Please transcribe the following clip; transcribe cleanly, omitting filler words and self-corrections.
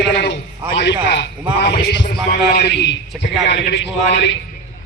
ఆ యొక్క ఉమామహేశ్వర స్వామి వారికి చక్కగా వినిపించుకోవాలి.